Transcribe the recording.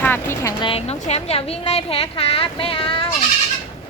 ภาพที่แข็งแรงน้องแชมป์อย่าวิ่งไล่แพ้ครับไม่เอา